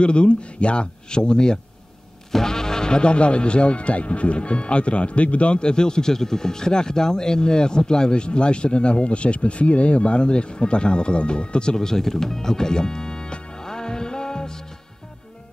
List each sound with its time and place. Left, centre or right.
0.0 s speech: left